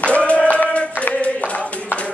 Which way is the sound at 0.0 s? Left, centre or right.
Left.